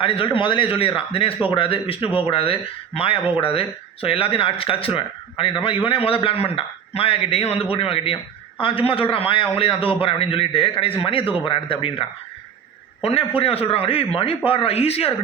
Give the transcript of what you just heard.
அப்படின்னு சொல்லிட்டு முதலே சொல்லிடுறான். தினேஷ் போகக்கூடாது, விஷ்ணு போகக்கூடாது, மாயா போகக்கூடாது, ஸோ எல்லாத்தையும் நான் அடிச்சு கழிச்சிருவேன் அப்படின்ற மாதிரி இவனே முதல் பிளான் பண்ணிட்டான். மாயா கிட்டேயும் வந்து பூர்ணிமா கிட்டேயும் அவன் சும்மா சொல்கிறான், மாயா உங்களையும் நான் தூக்க போகிறேன் அப்படின்னு சொல்லிட்டு கடைசி மணியை தூக்க போகிறேன் அடுத்து அப்படின்றான். உடனே பூர்ணிமா சொல்கிறாங்க, டேய் மணி பாடுறா ஈஸியாக இருக்கு.